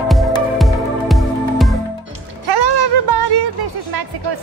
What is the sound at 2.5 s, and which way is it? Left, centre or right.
Music, right.